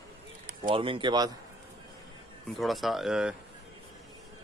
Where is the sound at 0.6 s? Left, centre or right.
Right.